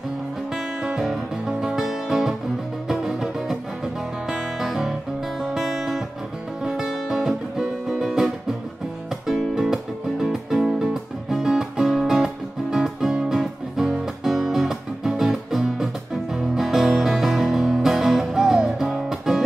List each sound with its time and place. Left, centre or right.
1.0 s music: centre